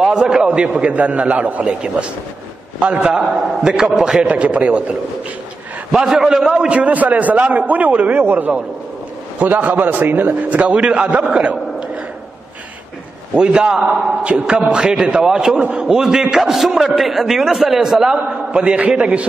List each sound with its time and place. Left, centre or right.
0.0 s a man's voice: centre
1.7 s a man's voice: centre
5.9 s a man's voice: centre
6.7 s a man's voice: right
10.5 s a man's voice: right
13.4 s a man's voice: centre